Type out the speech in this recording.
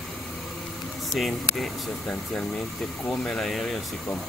Sente sostanzialmente come l'aereo si comporta.